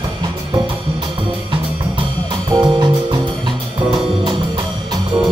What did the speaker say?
(no speech)